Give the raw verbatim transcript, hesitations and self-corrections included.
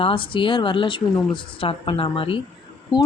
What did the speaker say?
Last year Varalakshmi நோம்பு start பண்ண மாதிரி.